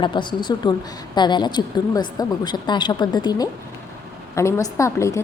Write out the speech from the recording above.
पासून सुटून तव्याला चिकटून बसतं. बघू शकता अशा पद्धतीने. आणि मस्त आपलं इथे.